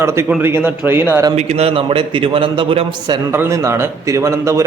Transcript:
നടത്തിക്കൊണ്ടിരിക്കുന്ന ട്രെയിൻ ആരംഭിക്കുന്നത് നമ്മുടെ തിരുവനന്തപുരം സെൻട്രൽ നിന്നാണ്. തിരുവനന്തപുരം.